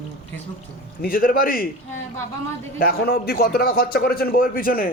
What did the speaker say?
Facebook থেকে। নিজেদের বাড়ি? হ্যাঁ, বাবা মা দেখে। এখনো অবধি কত টাকা খরচা করেছেন বউয়ের পিছনে?